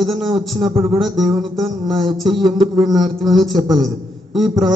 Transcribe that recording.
శోధన వచ్చినప్పుడు కూడా దేవునితో నా చెయ్యి ఎందుకు విడనాడుతుంది అని చెప్పలేదు. ఈ.